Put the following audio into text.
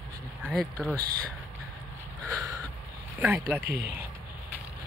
Naik terus. Naik lagi.